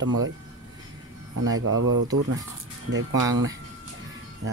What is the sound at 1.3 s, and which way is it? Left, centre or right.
Speech, right.